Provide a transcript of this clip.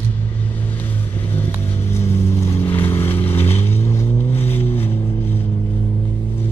(no speech)